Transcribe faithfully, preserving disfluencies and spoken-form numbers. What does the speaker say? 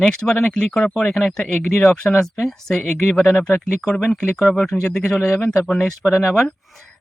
Next বাটনে click করার পর এখানে একটা এগ্রির অপশান আসবে, সেই এগ্রি বাটনে আপনারা ক্লিক করবেন। ক্লিক করার পর একটু নিচের দিকে চলে যাবেন, তারপর নেক্সট বাটনে আবার।